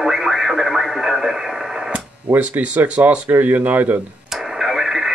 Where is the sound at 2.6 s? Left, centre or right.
Right.